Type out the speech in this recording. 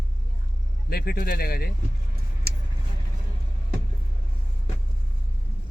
लय फिटू दिले का ते?